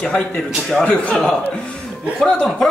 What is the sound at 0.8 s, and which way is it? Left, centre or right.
Speech, left.